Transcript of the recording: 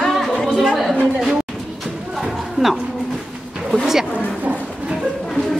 なこっちや。